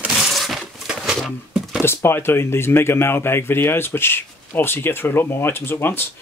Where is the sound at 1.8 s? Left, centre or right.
Left.